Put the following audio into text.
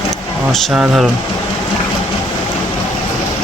অসাধারণ।